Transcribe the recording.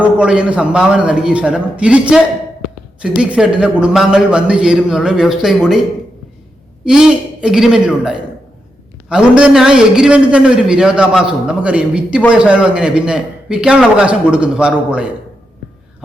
കോളേജിന് സംഭാവന നൽകിയ സ്ഥലം തിരിച്ച് സിദ്ദിഖ് സേട്ടിന്റെ കുടുംബാംഗങ്ങളിൽ വന്നു ചേരും എന്നുള്ള വ്യവസ്ഥയും കൂടി ഈ എഗ്രിമെൻറ്റിലുണ്ടായിരുന്നു. അതുകൊണ്ട് തന്നെ ആ എഗ്രിമെൻറ്റിൽ തന്നെ ഒരു വിരോധാഭാസവും നമുക്കറിയാം. വിറ്റ് പോയ സ്ഥലം എങ്ങനെ പിന്നെ വിൽക്കാനുള്ള അവകാശം കൊടുക്കുന്നു ഫാറൂഖ് കോളേജിന്.